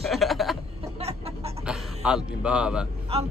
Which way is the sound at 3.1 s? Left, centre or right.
Right.